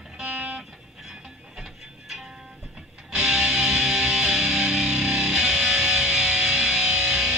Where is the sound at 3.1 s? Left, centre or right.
Centre.